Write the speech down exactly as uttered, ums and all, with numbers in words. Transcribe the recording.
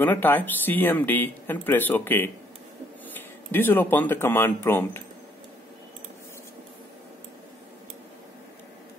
We're gonna type C M D and press OK. This will open the command prompt.